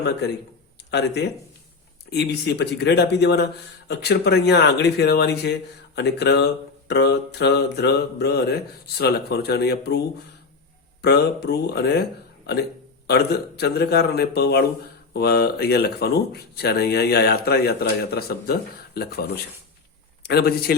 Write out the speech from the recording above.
કરી. આ રીતે ABC, પછી ગ્રેડ આપી દેવાના. અક્ષર પર અહીંયા આંગળી ફેરવવાની છે અને ક્ર, ટ્ર, થ્ર, ધ્ર, બ્ર અને સ્ર લખવાનું છે. અને અહીંયા પ્રુ, પ્ર, પ્રુ અને અર્ધ ચંદ્રકાર અને પ વાળું અહીંયા લખવાનું છે. અને અહીંયા યાત્રા, યાત્રા, યાત્રા શબ્દ લખવાનું છે. અને પછી છેલ્લે.